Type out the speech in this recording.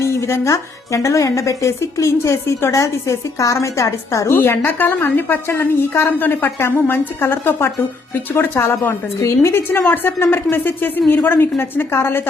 ఈ విధంగా ఎండలో ఎండబెట్టేసి క్లీన్ చేసి తొడాలు తీసేసి కారం అయితే ఆడిస్తారు. ఈ ఎండాకాలం అన్ని పచ్చళ్ళని ఈ కారంతోనే పట్టాము. మంచి కలర్ తో పాటు రుచి కూడా చాలా బాగుంటుంది. స్క్రీన్ మీద ఇచ్చిన వాట్సాప్ నెంబర్ కి మెసేజ్ చేసి మీరు కూడా మీకు నచ్చిన కారాలు అయితే.